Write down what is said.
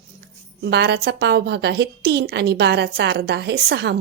12चा पाव भाग आहे 3 आणि 12चा अर्धा आहे 6.